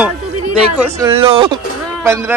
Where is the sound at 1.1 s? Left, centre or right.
Centre.